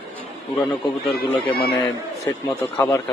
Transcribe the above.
উড়ানো কবুতরগুলোকে মানে সেট মতো খাবার।